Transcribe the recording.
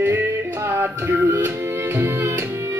I do.